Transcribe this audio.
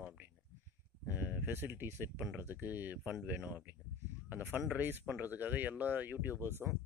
அப்படின்னு, facility set பண்ணுறதுக்கு fund வேணும் அப்படின்னு. அந்த ஃபண்ட் ரைஸ் பண்ணுறதுக்காக எல்லா யூடியூபர்ஸும்.